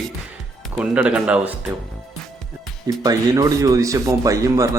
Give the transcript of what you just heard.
കൊണ്ടെടുക്കേണ്ട അവസ്ഥയാവും. ഈ പയ്യനോട് ചോദിച്ചപ്പോൾ പയ്യൻ പറഞ്ഞ.